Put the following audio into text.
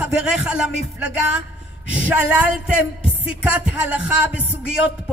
חבריך למפלגה שללתם פסיקת הלכה בסוגיות.